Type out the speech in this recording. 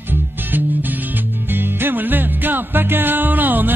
Then we left, got back out on the